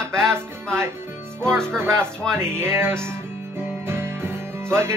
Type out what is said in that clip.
My sports career past 20 years, so I can